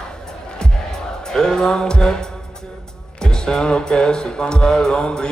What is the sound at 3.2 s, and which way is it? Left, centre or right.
Speech, centre.